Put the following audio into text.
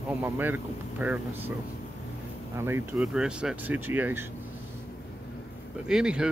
On my medical preparedness, so I need to address that situation. But anywho,